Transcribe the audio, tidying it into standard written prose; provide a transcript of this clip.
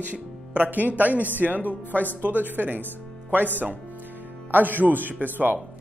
Para quem está iniciando, faz toda a diferença. Quais são? Ajuste, pessoal.